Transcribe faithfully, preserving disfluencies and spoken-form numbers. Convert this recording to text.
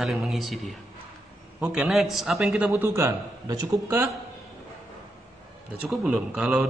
Saling mengisi dia. Oke, next. Apa yang kita butuhkan? Udah cukupkah? Udah cukup belum? Kalau